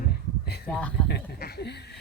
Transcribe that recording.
จ้า